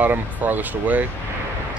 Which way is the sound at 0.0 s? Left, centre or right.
Right.